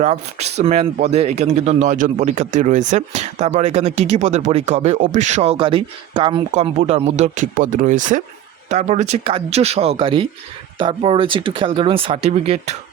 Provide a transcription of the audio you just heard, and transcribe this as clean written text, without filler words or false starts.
Draughtsman পদে এখানে কিন্তু 9 জন পরীক্ষার্থী রয়েছে। তারপর এখানে কী কী পদের পরীক্ষা হবে? অফিস সহকারী কাম কম্পিউটার মুদ্রাক্ষিক পদ রয়েছে। তারপর রয়েছে কার্য সহকারী। তারপর রয়েছে, একটু খেয়াল করবেন, সার্টিফিকেট।